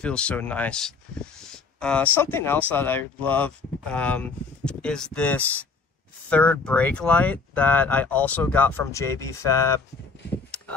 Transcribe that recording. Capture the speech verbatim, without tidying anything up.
Feels so nice. Uh, something else that I love um, is this third brake light that I also got from J B Fab.